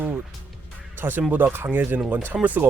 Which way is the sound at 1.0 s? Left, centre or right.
Right.